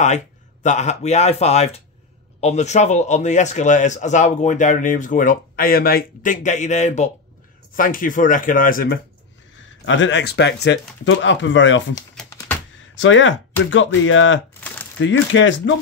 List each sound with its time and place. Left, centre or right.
0.0 s a man's voice: left
9.8 s speech: left
12.2 s typing: centre
12.9 s speech: left